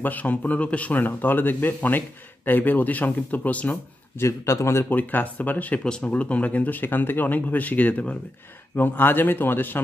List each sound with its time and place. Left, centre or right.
0.0 s a man's voice: left
4.2 s a man's voice: left
4.8 s a man's voice: left
5.9 s a man's voice: centre; by 9.8 s left